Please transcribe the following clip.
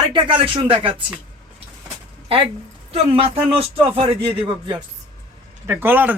আরেকটা কালেকশন দেখাচ্ছি, একদম মাথা নষ্ট অফারে দিয়ে দিব ভিউয়ার্স। এটা গলাটা।